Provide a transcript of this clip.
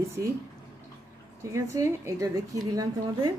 ঠিক আছে, এটা দেখিয়ে দিলাম তোমাদের।